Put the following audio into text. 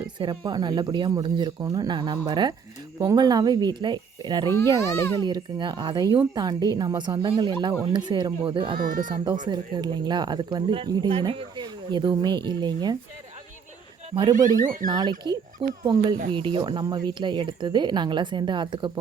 சிறப்பாக நல்லபடியாக முடிஞ்சிருக்கும்னு நான் நம்புகிறேன். பொங்கல்னாவே வீட்டில் நிறைய வேலைகள் இருக்குங்க. அதையும் தாண்டி நம்ம சொந்தங்கள் எல்லாம் ஒன்று சேரும்போது அது ஒரு சந்தோஷம் இருக்குது இல்லைங்களா? அதுக்கு வந்து ஈடு இணை எதுவுமே இல்லைங்க. மறுபடியும் நாளைக்கு பூப்பொங்கல் வீடியோ நம்ம வீட்டில் எடுத்தது நாங்களாம் சேர்ந்து ஆற்றுக்கு.